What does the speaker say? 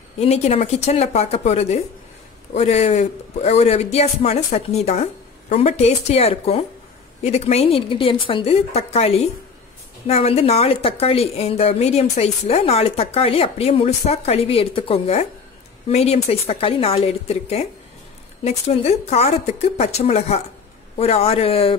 இன்றைக்கி நம்ம கிச்சனில் பார்க்க போகிறது ஒரு வித்தியாசமான சட்னி தான். ரொம்ப டேஸ்டியாக இருக்கும். இதுக்கு மெயின் இன்க்ரீடியன்ட்ஸ் வந்து தக்காளி. நான் வந்து 4 தக்காளி, இந்த மீடியம் சைஸில் 4 தக்காளி அப்படியே முழுசாக கழுவி எடுத்துக்கோங்க. மீடியம் சைஸ் தக்காளி 4 எடுத்திருக்கேன். நெக்ஸ்ட் வந்து காரத்துக்கு பச்சை மிளகா ஒரு 6.